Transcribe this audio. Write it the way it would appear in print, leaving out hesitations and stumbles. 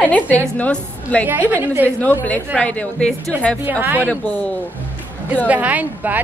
And if there is no, like, even if there's no Black Friday, they still have affordable. It's behind.